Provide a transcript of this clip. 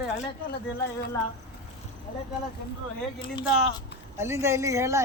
ಹಳೆ ಕಾಲದೆಲ್ಲ ಇವೆಲ್ಲ ಹಳೆ ಕಾಲ ಜನರು ಹೇಗೆ ಇಲ್ಲಿಂದ ಅಲ್ಲಿಂದ ಇಲ್ಲಿ ಎಲ್ಲ.